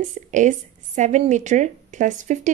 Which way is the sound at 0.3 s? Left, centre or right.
Right.